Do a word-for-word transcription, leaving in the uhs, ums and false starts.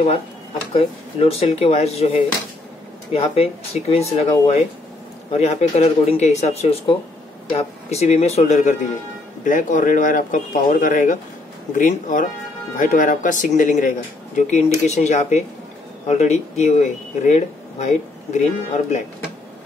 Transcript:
बाद आपका load cell के वायर्स जो है यहाँ पे सीक्वेंस लगा हुआ है और यहाँ पे कलर कोडिंग के हिसाब से उसको यहाँ P C B में सोल्डर कर दीजिए। ब्लैक और रेड वायर आपका पावर का रहेगा, ग्रीन और वाइट वायर आपका सिग्नलिंग रहेगा, जो कि इंडिकेशन यहाँ पे ऑलरेडी दिए हुए हैं, red, white, green और ब्लैक।